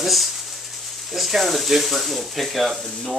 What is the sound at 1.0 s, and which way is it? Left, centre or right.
Speech, centre.